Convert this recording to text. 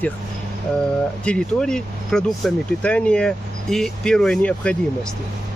Территорий продуктами питания и первой необходимости.